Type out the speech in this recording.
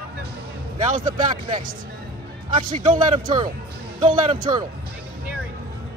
Now's the back next. Actually, don't let him turtle. Don't let him turtle.